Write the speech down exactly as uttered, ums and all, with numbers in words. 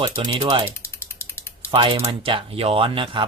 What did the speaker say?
กดตัวนี้ด้วย ไฟมันจะย้อนนะครับ